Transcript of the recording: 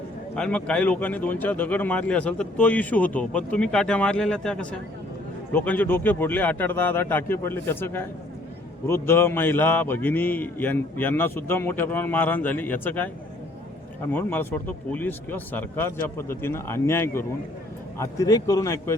आणि मग काही लोकांनी दोन चार दगड मारले असेल तर तो इश्यू होतो, पण तुम्ही काठ्या मारलेल्या त्या कशा? लोकांचे डोके फोडले, 8-8, 10-10 टाके पडले, त्याचं काय? वृद्ध महिला भगिनी यांनासुद्धा मोठ्या प्रमाणात मारहाण झाली, याचं काय? आणि म्हणून मला असं वाटतं पोलीस किंवा सरकार ज्या पद्धतीनं अन्याय करून, अतिरेक करून ऐकवायचं.